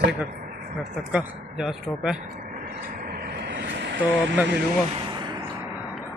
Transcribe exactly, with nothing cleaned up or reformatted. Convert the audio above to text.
घर घर तक का जहाँ स्टॉप है। तो अब मैं मिलूँगा।